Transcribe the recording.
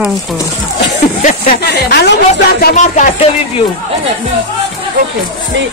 Ano mo sa kama ka asɛm bio. Okay. Me.